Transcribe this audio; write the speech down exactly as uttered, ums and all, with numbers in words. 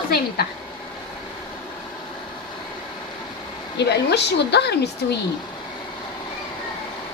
زي من تحت، يبقى الوش والظهر مستويين.